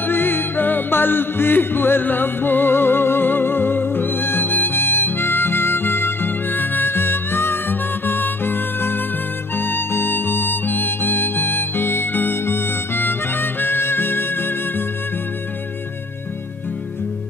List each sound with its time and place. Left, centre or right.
0.0 s music: left